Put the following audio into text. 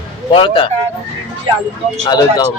পরোটা, আলুর দম। আলুর দম।